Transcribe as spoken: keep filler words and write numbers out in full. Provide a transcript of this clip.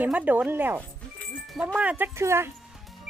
มาโดนแล้ว บ่มาจักเทื่อ